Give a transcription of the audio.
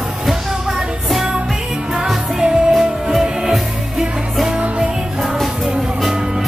Don't nobody tell me nothing. You can tell me nothing.